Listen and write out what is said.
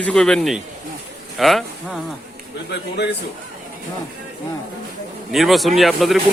কিছু কইবেন নি? হ্যাঁ, নির্বাচন নিয়ে আপনাদের কোন